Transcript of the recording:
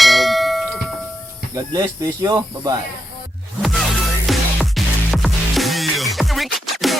So, God bless, peace you. Bye-bye.